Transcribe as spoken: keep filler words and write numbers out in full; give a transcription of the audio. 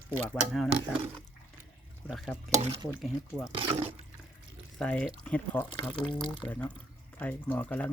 ปวกบ้านเฮานะครับ นะครับแกงเห็ดโคนแกงเห็ดปวก ใส่เห็ดเผาะครับอู้เปิดเนาะไฟหม้อกำลัง